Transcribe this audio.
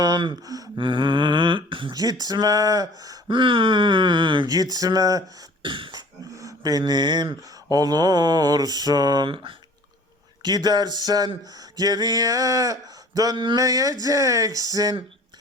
Gitme, gitme, benim olursun. Gidersen geriye dönmeyeceksin.